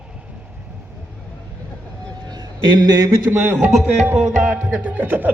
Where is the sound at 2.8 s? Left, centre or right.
Right.